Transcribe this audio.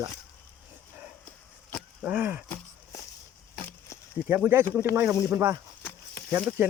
สิแถมคุณยายสุกจักหน่อยครับมื้อนี้เพิ่นว่า แถมจักเสีย